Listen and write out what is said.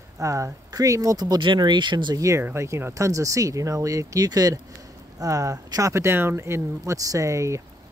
create multiple generations a year, like, you know, tons of seed. You know, you could chop it down in, let's say,